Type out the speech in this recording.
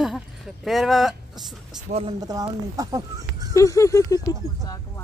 फिर वह बोलन बतलाउन नहीं पाओ।